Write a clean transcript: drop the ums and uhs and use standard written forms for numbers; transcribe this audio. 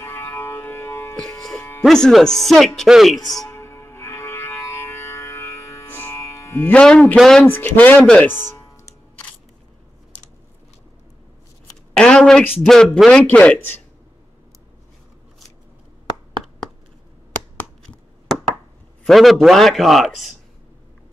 This is a sick case. Young Guns Canvas. Alex DeBrincat. For the Blackhawks.